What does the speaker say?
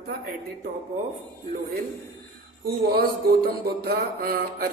At the top of Low Hill. Who was Gautam Buddha?